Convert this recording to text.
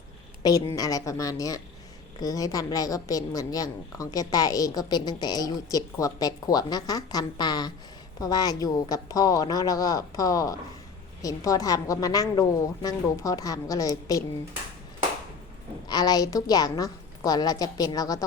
เป็นอะไรประมาณเนี้ย คือให้ทำอะไรก็เป็นเหมือนอย่างของแก้วตาเองก็เป็นตั้งแต่อายุ7 ขวบ8 ขวบนะคะทำปลาเพราะว่าอยู่กับพ่อเนาะแล้วก็พ่อ เห็นพ่อทำก็มานั่งดูนั่งดูพ่อทำก็เลยเป็น อะไรทุกอย่างเนาะก่อนเราจะเป็นเราก็ต้อง